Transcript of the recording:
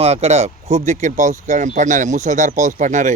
खूप देखील पाऊस पडणार आहे, मुसळधार पाऊस पडणार आहे.